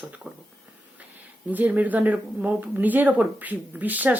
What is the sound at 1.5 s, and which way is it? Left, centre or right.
Speech, centre.